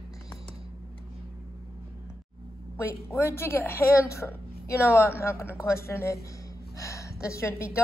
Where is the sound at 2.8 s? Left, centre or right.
Centre.